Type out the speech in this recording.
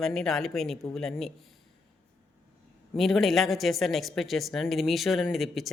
ఇవన్నీ రాలిపోయినాయి పువ్వులన్నీ. మీరు కూడా ఇలాగ చేస్తారని ఎక్స్పెక్ట్ చేస్తున్నాను. ఇది మీషోలో నుండి తెప్పించాను.